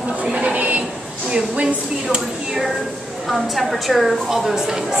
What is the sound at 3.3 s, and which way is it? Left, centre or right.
A woman's voice, centre.